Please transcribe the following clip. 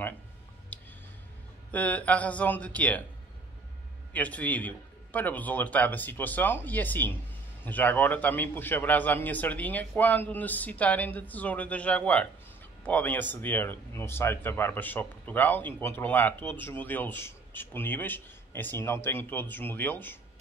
É? A razão de que este vídeo para vos alertar da situação e assim, já agora também puxo a brasa à minha sardinha. Quando necessitarem de tesoura da Jaguar, podem aceder no site da Barbershop Portugal, encontram lá todos os modelos disponíveis. É assim, não tenho todos os modelos.